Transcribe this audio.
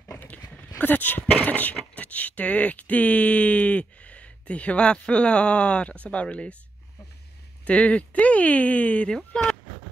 Gå touch, touch, touch. Dygtig. Det var flot. Og så bare release. Dygtig. Det var flot.